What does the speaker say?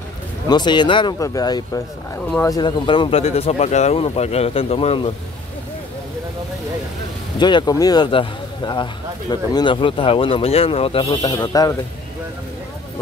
No se llenaron, pues ahí pues. Ay, vamos a ver si les compramos un platito de sopa a cada uno para que lo estén tomando. Yo ya comí, ¿verdad? Ah, me comí unas frutas a buena mañana, otras frutas en la tarde.